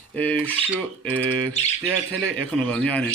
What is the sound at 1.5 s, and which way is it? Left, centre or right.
Bird, left.